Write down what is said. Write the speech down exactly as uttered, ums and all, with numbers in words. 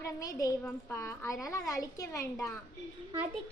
தெய்வம்ப்பா, அதனால அதை அழிக்க வேண்டாம். அது.